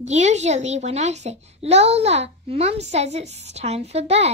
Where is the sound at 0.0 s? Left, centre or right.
Right.